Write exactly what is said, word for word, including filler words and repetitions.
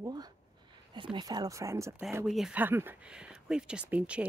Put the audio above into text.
There's my fellow friends up there. We've um, we've just been changed.